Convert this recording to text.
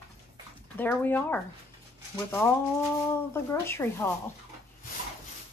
There we are with all the grocery haul.